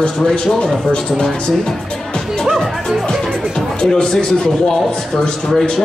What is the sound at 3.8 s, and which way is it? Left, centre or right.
Speech, centre.